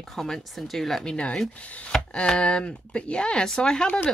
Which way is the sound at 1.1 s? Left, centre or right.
Left.